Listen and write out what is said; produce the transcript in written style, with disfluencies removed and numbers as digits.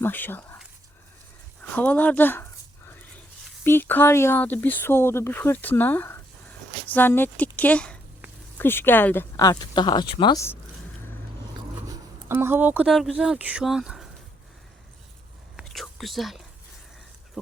Maşallah. Havalarda bir kar yağdı, bir soğudu, bir fırtına. Zannettik ki kış geldi. Artık daha açmaz. Ama hava o kadar güzel ki şu an. Çok güzel.